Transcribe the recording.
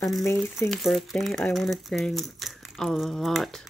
Amazing birthday. I want to thank a lot.